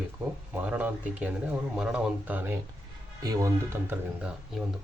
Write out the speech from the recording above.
ಬೇಕು. ಮಾರಣಾಂತಿಕೆ ಅಂದರೆ ಅವನು ಮರಣ ಹೊಂದ್ತಾನೆ ಈ ಒಂದು ತಂತ್ರದಿಂದ, ಈ ಒಂದು.